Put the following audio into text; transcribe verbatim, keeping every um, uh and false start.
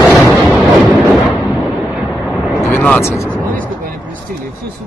Двенадцать. Смотри, сколько они пустили. И все.